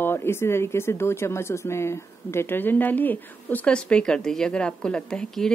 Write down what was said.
और इसी तरीके से 2 चम्मच उसमें डिटर्जेंट डालिए, उसका स्प्रे कर दीजिए। अगर आपको लगता है कीड़े।